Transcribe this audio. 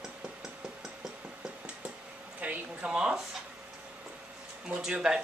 Okay, you can come off. And we'll do about